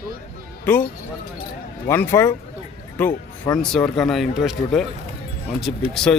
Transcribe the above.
2 152. Friends, ఎవరికైనా interest ఉంటే మంచి బిగ్ సైజ్.